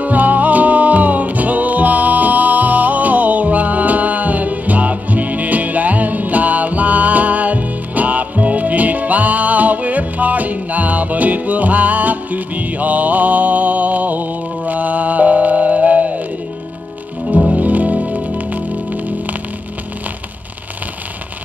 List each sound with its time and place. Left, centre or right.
0.0 s music: right
17.5 s music: right